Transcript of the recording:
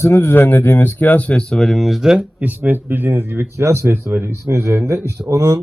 Düzenlediğimiz Kiraz Festivalimizde ismi bildiğiniz gibi Kiraz Festivali ismi üzerinde işte onun.